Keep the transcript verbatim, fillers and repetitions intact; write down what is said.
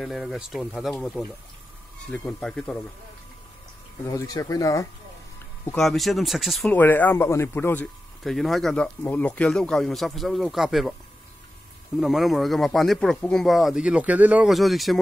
ꯂꯩꯔꯒ ꯁ꯭ꯇꯣꯟ ꯊꯥꯗꯕ ꯃꯇꯣꯟꯗ ꯁꯤꯂꯤꯀꯣꯟ ꯄꯥꯏꯞꯀꯤ ꯇꯧꯔꯒ ꯑꯗꯣ ꯍꯧꯖꯤꯛꯁꯦ ꯑꯩꯈꯣꯏꯅ ꯎꯀꯥꯕꯤꯁꯦ ꯑꯗꯨꯝ ꯁꯛꯁꯦꯁꯐꯨꯜ ꯑꯣꯏꯔꯦ ꯑꯌꯥꯝꯕ ꯃꯅꯤꯄꯨꯔꯗ ꯍꯧꯖꯤꯛ ꯀꯩꯒꯤꯅꯣ ꯍꯥꯏꯀꯥꯟꯗ ꯂꯣꯀꯦꯜꯗ ꯎꯀꯥꯕꯤ ꯃꯆꯥ ꯐꯖ ꯐꯖꯕ ꯀꯥꯞꯄꯦꯕ ꯑꯗꯨꯅ ꯃꯔꯝ ꯑꯣꯏꯔꯒ ꯃꯄꯥꯟꯗꯩ ꯄꯨꯔꯛꯄꯒꯨꯝꯕ ꯑꯗꯒꯤ ꯂꯣꯀꯦꯜꯗꯩ ꯂꯧꯔꯒꯁꯨ ꯍꯧꯖꯤꯛꯁꯦ।